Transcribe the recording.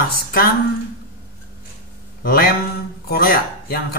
Lem Korea yang